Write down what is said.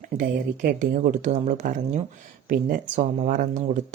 ഡയറിക്ക് heading കൊടുത്തു നമ്മൾ പറഞ്ഞു. പിന്നെ സോമവാർ എന്നും കൊടുത്തു.